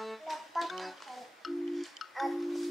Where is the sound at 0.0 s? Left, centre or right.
Centre.